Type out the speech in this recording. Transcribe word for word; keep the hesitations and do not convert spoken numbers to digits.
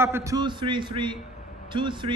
Two three three two three.